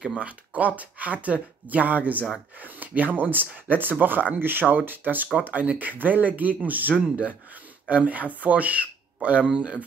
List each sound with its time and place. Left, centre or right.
0.2 s speech: right